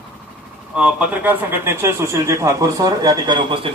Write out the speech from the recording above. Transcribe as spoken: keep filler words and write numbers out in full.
अ, पत्रकार संघटनेचे सुशीलजी ठाकूर सर या ठिकाणी उपस्थित.